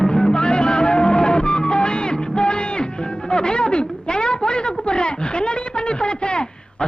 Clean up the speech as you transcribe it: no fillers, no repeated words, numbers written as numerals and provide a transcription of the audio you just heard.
Police, police! Nairobi, ஏன் போலீஸ கூப்பிடுற? என்னடி பண்ணி தொலைச்ச?